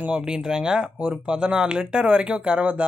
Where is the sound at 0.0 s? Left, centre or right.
Right.